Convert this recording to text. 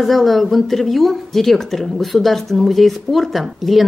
Сказала в интервью директор Государственного музея спорта Елена